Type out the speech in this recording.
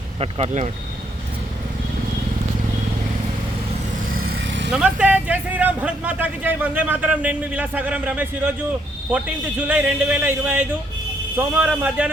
పట్టుకో, అట్లనే పట్టుకో. నమస్తే, జై శ్రీరామ్, భరత్ మాతాకి జై, వందే మాతరం. నేను మీ విలాసాగరం రమేష్. ఈరోజు 14th July 2025 సోమవారం మధ్యాహ్నం.